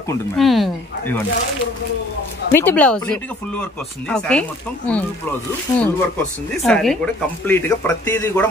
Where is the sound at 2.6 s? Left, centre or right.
Centre.